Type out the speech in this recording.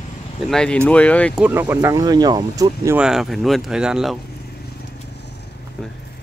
Hiện nay thì nuôi cái cút nó còn đang hơi nhỏ một chút nhưng mà phải nuôi thời gian lâu. Này.